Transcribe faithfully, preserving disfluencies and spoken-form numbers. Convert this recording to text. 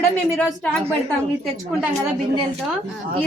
మేము ఈరోజు స్టాక్ పెడతాం, ఇది తెచ్చుకుంటాం కదా బిందెలతో. ఈ.